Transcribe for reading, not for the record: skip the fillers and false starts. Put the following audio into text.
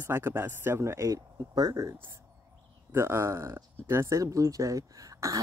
It's like about 7 or 8 birds. Did I say the blue jay? I